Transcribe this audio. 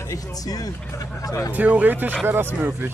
Echt Ziel. Theoretisch wäre das möglich.